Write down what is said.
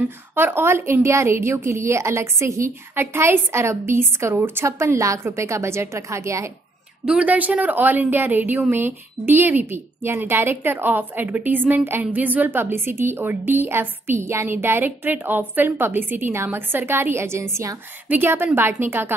और all India radio के लिए अलग से ही 28 अरब 20 करोड़ 56 लाख रुपए का बजट रखा गया है। दूरदर्शन और all India radio में DAVP यानी director of advertisement and visual publicity और DFP यानी directorate of film publicity नामक सरकारी एजेंसियां विज्ञापन बांटने का